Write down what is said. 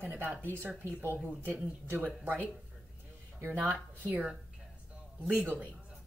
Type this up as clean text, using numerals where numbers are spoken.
About these are people who didn't do it right. You're not here legally.